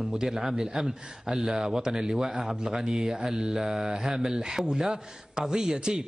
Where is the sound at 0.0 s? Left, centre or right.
Right.